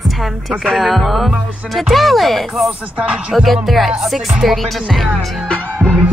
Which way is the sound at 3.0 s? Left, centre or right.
Right.